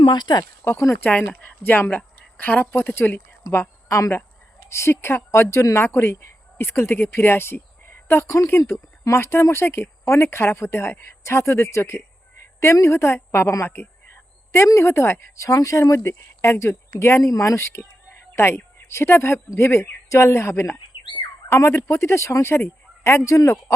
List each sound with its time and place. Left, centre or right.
0.1 s speech: left
0.6 s speech: left
2.7 s speech: left
3.8 s speech: left
18.3 s speech: left